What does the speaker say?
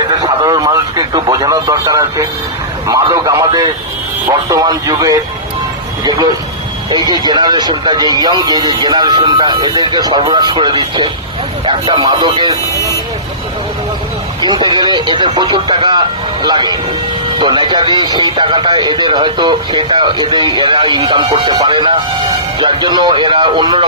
এটা সাধারণ মানুষকে একটু বোঝানোর দরকার আছে। মাদক আমাদের বর্তমান যুগে যেগুলো এই যে জেনারেশনটা, যে ইয়ং যে জেনারেশনটা, এদেরকে সর্বনাশ করে দিচ্ছে। একটা মাদকের কিনতে গেলে এদের প্রচুর টাকা লাগে, তো ন্যাচারালি সেই টাকাটা এদের হয়তো সেটা এরা ইনকাম করতে পারে না, যার জন্য এরা অন্য।